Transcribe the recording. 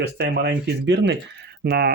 Ось цей маленький збірник на